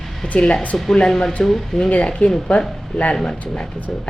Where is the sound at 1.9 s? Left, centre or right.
Left.